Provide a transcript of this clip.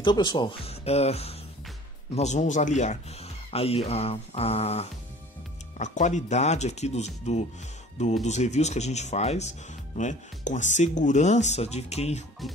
Então, pessoal, nós vamos aliar aí a qualidade aqui dos reviews que a gente faz, não é? Com a segurança de quem